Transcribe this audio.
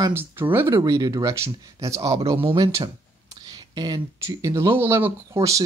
Times derivative radial direction, that's orbital momentum. And in the lower level courses,